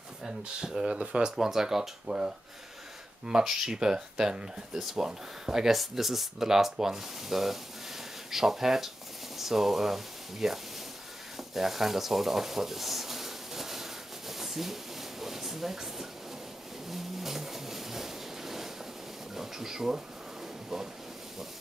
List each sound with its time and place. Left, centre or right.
0.4 s speech: centre
14.3 s a sound: centre
20.7 s speech: centre